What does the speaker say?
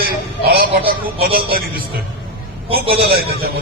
आळेफाटा खूप बदलताना दिसतोय, खूप बदल आहे त्याच्यामध्ये.